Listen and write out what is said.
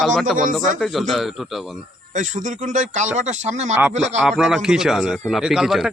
কালভার্টটা বন্ধ করাতেই জলটা টোটাল বন্ধ। এই সুধীরকুণ্ড এই কালভার্টের সামনে মাটি ফেলে কালভার্টটা বন্ধ আপনারা কি চান করে দিয়েছে। এখন? আপনি কি চান? এই কালভার্টটা।